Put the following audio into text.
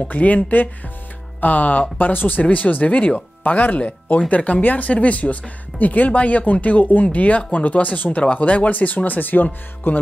Cliente para sus servicios de vídeo, pagarle o intercambiar servicios y que él vaya contigo un día cuando tú haces un trabajo. Da igual si es una sesión con